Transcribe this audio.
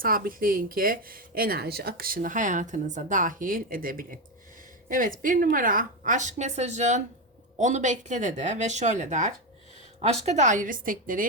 Sabitleyin ki enerji akışını hayatınıza dahil edebilin. Evet, bir numara aşk mesajın onu bekle dedi ve şöyle der. Aşka dair istekleri.